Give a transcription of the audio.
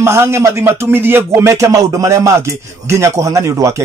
Mahange mathi matumithie nguo, meke maũndũ marĩa mangĩ nginya kũhang'a nĩ ũndũ wake.